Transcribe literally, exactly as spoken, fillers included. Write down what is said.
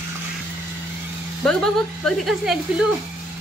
बघ बघ बघ बघ ते कसं नाही पिलू.